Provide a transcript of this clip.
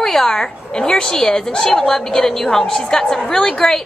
We are, and here she is, and she would love to get a new home. She's got some really great